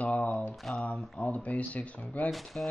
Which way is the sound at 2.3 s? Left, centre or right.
Centre.